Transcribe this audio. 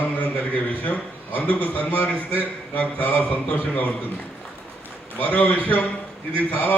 ఆనందం కలిగే విషయం. అందుకు సన్మానిస్తే నాకు చాలా సంతోషంగా ఉంటుంది. మరో విషయం, ఇది చాలా.